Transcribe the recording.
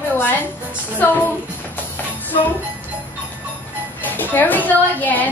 Everyone. So here we go again.